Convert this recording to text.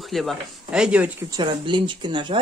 Хлеба. А я, девочки, вчера блинчики нажарила.